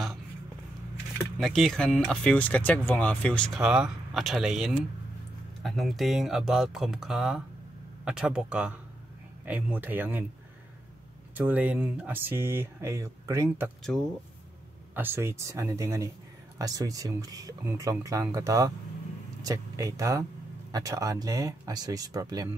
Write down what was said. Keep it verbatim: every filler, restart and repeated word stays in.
Naki khan a fuse ka check vonga fuse kha a tha leiin a hnung ting a bulb khom kha a tha boka ei hmu thei angin chu lein a si ei ring tak chu a switch ani ding ani. A switch hung tlong tlang ka ta check ei ta a tha an le a switch problem.